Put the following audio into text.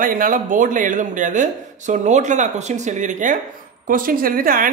என்னால் போர்டில் எழுத முடியாது. ஸோ நோட்டில் நான் கொஸ்டின்ஸ் எழுதியிருக்கேன். கொஸ்டின்ஸ் எழுதிட்டு.